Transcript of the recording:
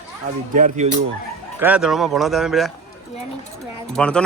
આ વિદ્યાર્થીઓ જુઓ, કયા ધોરણમાં ભણો તમે બધા? ભણતો.